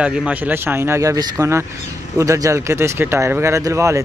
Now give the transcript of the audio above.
आ गई माशाल्लाह, शाइन आ गया। अब इसको ना उधर जल के तो इसके टायर वगैरह डलवा लेते।